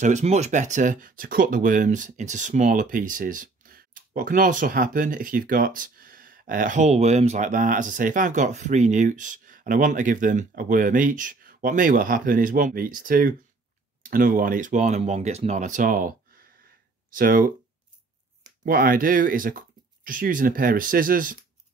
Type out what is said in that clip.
So it's much better to cut the worms into smaller pieces. What can also happen if you've got whole worms like that, as I say, if I've got 3 newts and I want to give them a worm each, what may well happen is one eats 2, another one eats 1, and one gets none at all. So what I do is just using a pair of scissors,